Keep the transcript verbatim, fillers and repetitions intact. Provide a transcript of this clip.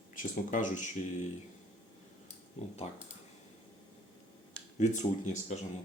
Чесно кажучи, ну так, відсутні, скажімо.